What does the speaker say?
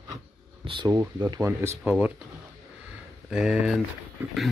So that one is powered, and.